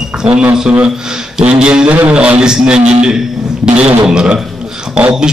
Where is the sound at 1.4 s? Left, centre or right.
Right.